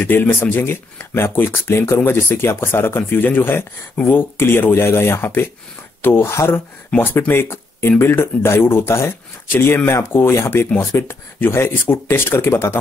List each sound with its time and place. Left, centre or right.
0.0 s speech: left
7.0 s speech: left